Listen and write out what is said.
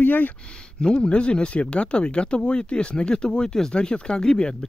Nu, nezinu, esiet gatavi, gatavojieties, negatavojieties, dariet kā gribiet, bet